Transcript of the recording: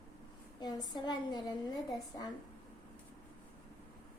Yani sevenlere ne desem.